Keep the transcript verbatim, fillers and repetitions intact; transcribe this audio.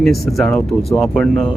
जाणवतो जो आपण.